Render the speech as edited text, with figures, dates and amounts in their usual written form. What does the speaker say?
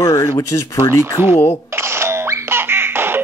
Word, which is pretty cool.